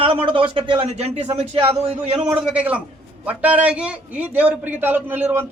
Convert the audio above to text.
ಹಾಳು ಮಾಡೋದು ಅವಶ್ಯಕತೆ ಇಲ್ಲ. ನೀವು ಜಂಟಿ ಸಮೀಕ್ಷೆ ಅದು ಇದು ಏನೂ ಮಾಡೋದು ಬೇಕಾಗಿಲ್ಲ ನಮ್ಗೆ. ಒಟ್ಟಾರೆಯಾಗಿ ಈ ದೇವರಹಿಪ್ಪರಗಿ ತಾಲೂಕಿನಲ್ಲಿರುವಂಥ.